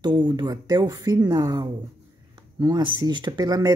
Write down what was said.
Todo, até o final. Não assista pela metade.